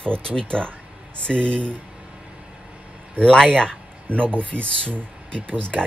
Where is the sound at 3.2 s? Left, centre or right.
Centre.